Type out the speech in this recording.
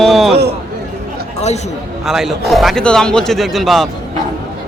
250। 2.5 লক্ষ। বাকি তো দাম বলছে দু একজন বাপ।